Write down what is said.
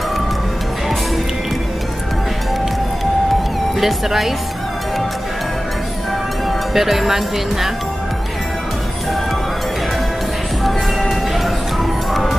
This rice. Pero imagine ha.